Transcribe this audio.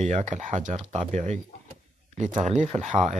كالحجر الطبيعي لتغليف الحائط.